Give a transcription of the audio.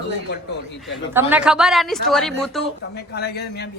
તમને ખબર આની સ્ટોરી બુતુ? તમે કાલે ગયા, મેં.